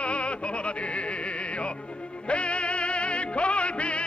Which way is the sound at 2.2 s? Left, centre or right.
Left.